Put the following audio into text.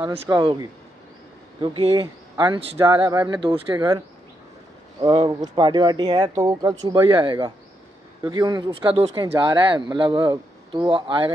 अनुष्का होगी, क्योंकि अंश जा रहा है भाई अपने दोस्त के घर, कुछ पार्टी वार्टी है, तो वो कल सुबह ही आएगा, क्योंकि उसका दोस्त कहीं जा रहा है मतलब, तो वो आएगा।